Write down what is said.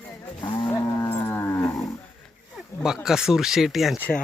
बकासूर शेठ यांच्या.